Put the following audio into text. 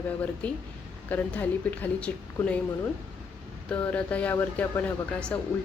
तव्यावरती, कारण थालीपीठ खाली चिटकू नये म्हणून. तर आता यावरती आपण हा बघा असा.